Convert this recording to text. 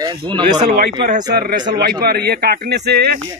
Wrestle wiper है sir, Russell viper. ये काटने से।